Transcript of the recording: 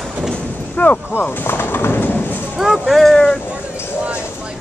So close. Who cares?